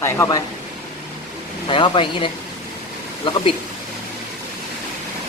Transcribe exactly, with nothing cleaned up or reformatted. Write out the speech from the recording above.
ใส่เข้าไป ใส่เข้าไปอย่างนี้เลย แล้วก็บิด